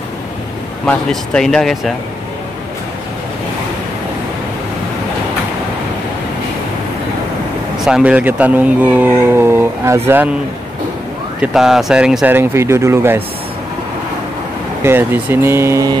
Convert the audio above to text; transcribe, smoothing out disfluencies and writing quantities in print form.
Masjid Setia Indah guys ya. Sambil kita nunggu azan, kita sharing-sharing video dulu guys. Oke, di sini.